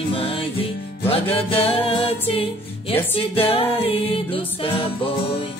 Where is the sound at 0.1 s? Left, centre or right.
Left.